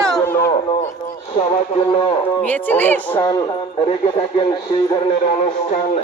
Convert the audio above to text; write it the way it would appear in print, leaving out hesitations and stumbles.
সবার জন্য গিয়েছিলিস? অনুষ্ঠান রেখে থাকেন, সেই ধরনের অনুষ্ঠান।